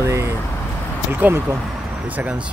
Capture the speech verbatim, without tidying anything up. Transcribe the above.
De El Cómico, esa canción.